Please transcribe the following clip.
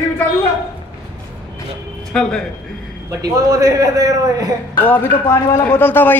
चालू है, चल। वो देख रहे वो अभी तो पानी वाला बोतल था भाई।